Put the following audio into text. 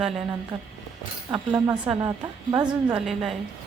झाल्यानंतर आपला मसाला आता भाजून झालेला आहे.